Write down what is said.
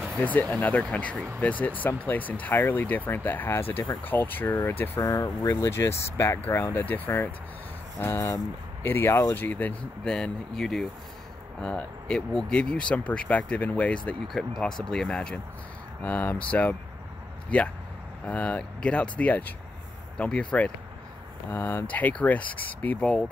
Visit another country. Visit someplace entirely different that has a different culture, a different religious background, a different ideology than you do. It will give you some perspective in ways that you couldn't possibly imagine. Get out to the edge. Don't be afraid. Take risks. Be bold.